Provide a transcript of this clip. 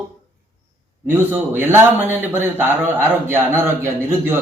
News ಎಲ್ಲ ಮನೆಯಲ್ಲಿ ಬರೆಯುತ್ತೆ. ಆರೋಗ್ಯ, ಅನಾರೋಗ್ಯ, ನಿರುದ್ಯೋಗ.